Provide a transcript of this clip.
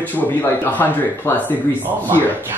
Which will be like 100 plus degrees here.